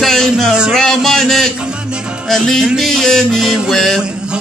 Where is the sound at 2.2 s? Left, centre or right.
Centre.